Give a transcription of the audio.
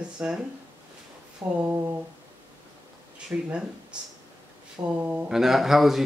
For treatment, for... And how was you